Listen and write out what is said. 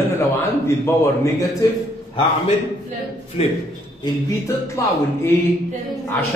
أنا لو عندي ال power negative هعمل flip، ال B تطلع وال A عشان.